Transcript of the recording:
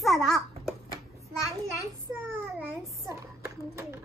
色的，蓝色，蓝色。